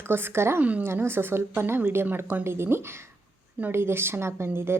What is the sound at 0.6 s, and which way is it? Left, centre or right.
Speech, centre.